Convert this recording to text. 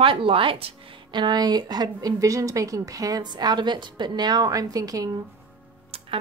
Quite light, and I had envisioned making pants out of it, but now I'm thinking I